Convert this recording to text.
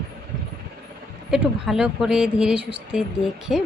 একটু ভালো করে ধীরে সুস্থে দেখে।